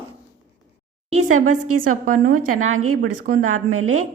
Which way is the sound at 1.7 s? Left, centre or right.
Right.